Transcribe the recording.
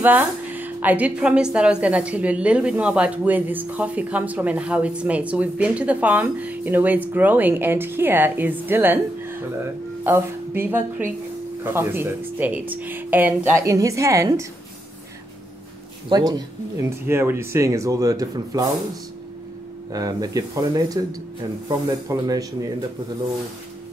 I did promise that I was going to tell you a little bit more about where this coffee comes from and how it's made. So we've been to the farm, you know, where it's growing, and here is Dylan. Hello. Of Beaver Creek Coffee Estate. And in his hand, what do you? And here what you're seeing is all the different flowers that get pollinated, and from that pollination you end up with a little